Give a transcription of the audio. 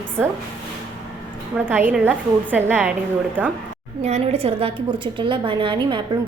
നമ്മുടെ കയ്യിലുള്ള ഫ്രൂട്ട്സ് എല്ലാം ആഡ് ചെയ്ത് കൊടുക്കാം. ഞാനിവിടെ ചെറുതാക്കി മുറിച്ചിട്ടുള്ള ബനാനയും ആപ്പിളും.